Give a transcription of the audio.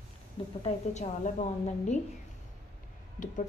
దుప్పటా అయితే చాలా బాగుందండి. దుప్పటా.